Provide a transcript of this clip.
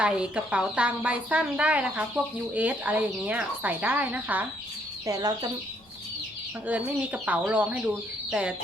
ส่กระเป๋าตังใบสั้นได้นะคะ พวก US อะไรอย่างเงี้ยใส่ได้นะคะ แต่เราจะ บังเอิญไม่มีกระเป๋ารองให้ดู แต่